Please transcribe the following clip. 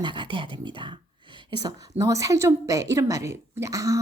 돼야 됩니다. 그래서 너 살 좀 빼 이런 말을 그냥.